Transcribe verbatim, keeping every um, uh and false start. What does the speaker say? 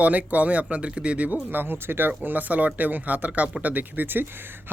অনেক কমে আপনাদেরকে দিয়ে দিব। না হচ্ছে এটার ওড়না সালোয়ারটা এবং হাতার কাপড়টা দেখিয়ে দিচ্ছি।